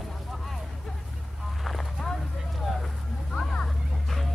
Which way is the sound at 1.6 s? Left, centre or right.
Centre.